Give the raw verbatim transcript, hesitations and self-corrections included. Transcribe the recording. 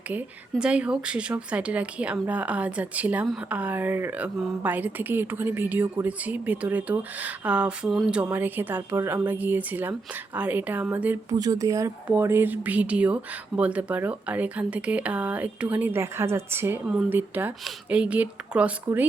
যাই হোক, সেসব সাইডে রাখি, আমরা যাচ্ছিলাম। আর বাইরে থেকে একটুখানি ভিডিও করেছি, ভেতরে তো ফোন জমা রেখে তারপর আমরা গিয়েছিলাম। আর এটা আমাদের পুজো দেওয়ার পরের ভিডিও বলতে পারো। আর এখান থেকে একটুখানি দেখা যাচ্ছে মন্দিরটা, এই গেট ক্রস করেই।